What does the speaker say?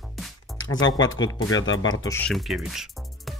A za okładkę odpowiada Bartosz Szymkiewicz.